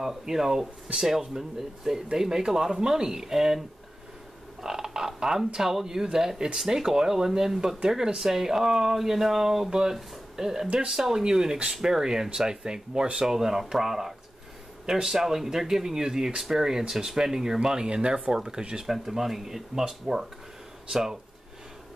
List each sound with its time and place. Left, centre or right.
0.3 s speech: centre
9.7 s speech: right
18.8 s speech: centre